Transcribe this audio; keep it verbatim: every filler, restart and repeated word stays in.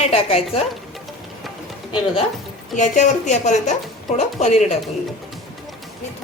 टाकायचं. हे बघा, याच्यावरती आपण आता थोडं पनीर टाकून देऊ.